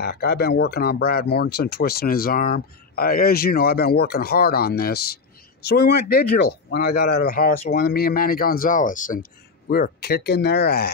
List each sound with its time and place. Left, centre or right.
0.0 s speech: left